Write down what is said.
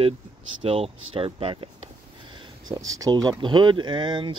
Did still start back up. So let's close up the hood and